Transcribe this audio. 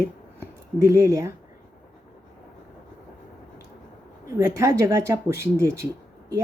दिलेल्या व्यथा जगाच्या पोशिंद्याची. या.